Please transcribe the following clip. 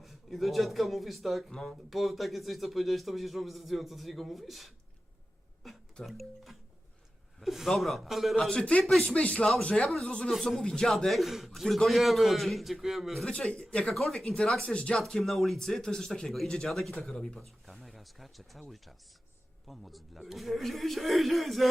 I do dziadka mówisz tak, No. po takie coś, co powiedziałeś, to myślisz, że on by zrozumiał, co do niego mówisz? Tak. Dobra. A czy ty byś myślał, że ja bym zrozumiał, co mówi dziadek, który do niej podchodzi? Dziękujemy. Zazwyczaj jakakolwiek interakcja z dziadkiem na ulicy, to jest coś takiego. Idzie dziadek i tak robi, patrz. Kamera skacze cały czas. Pomoc dla